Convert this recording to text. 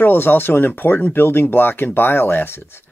Cholesterol is also an important building block in bile acids.